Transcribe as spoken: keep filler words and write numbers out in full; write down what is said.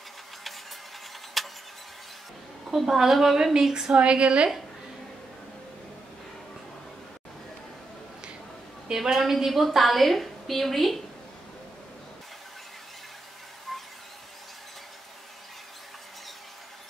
খুব ভালোভাবে মিক্স হয়ে গেলে এবার আমি দিব তালের পিউরি।